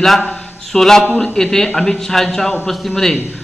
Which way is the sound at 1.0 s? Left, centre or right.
Left.